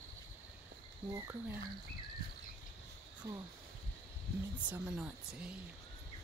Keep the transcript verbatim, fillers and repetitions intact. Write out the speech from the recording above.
Walk around for Midsummer Night's Eve.